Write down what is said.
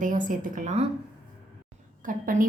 சேர்த்துக்கலாம். கட் பண்ணி.